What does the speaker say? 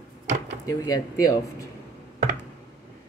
Then we got theft.